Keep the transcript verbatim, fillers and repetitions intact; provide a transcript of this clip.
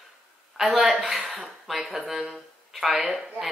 I let my cousin try it. Yeah.